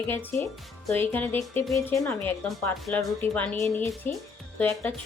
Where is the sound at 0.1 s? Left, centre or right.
Centre.